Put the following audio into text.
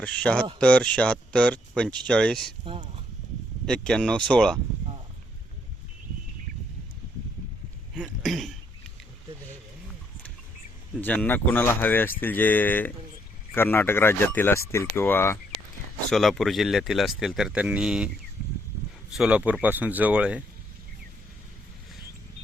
767645 9116. ज्यांना कोणाला हवे असतील, जे कर्नाटक राज्यातील असतील किंवा सोलापूर जिल्ह्यातील असतील, तर त्यांनी सोलापूरपासून जवळ आहे.